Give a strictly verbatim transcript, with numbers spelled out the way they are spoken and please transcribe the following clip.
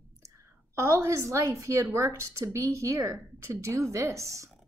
All his life he had worked to be here, to do this.